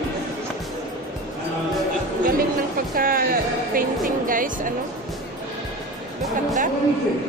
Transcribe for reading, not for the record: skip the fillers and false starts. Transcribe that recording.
Galing ng pagka-painting, guys. Ano? Look at that.